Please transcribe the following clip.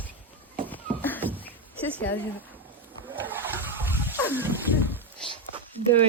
Все связано. Диви.